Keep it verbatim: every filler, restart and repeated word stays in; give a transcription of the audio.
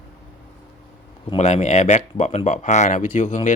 พวงมาลัยมีแอร์แบ็กเบาะเป็นเบาะผ้านะ วิทยุเครื่องเล่น